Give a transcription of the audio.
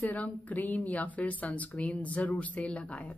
Serum, cream या फिर sunscreen जरूर से लगाया।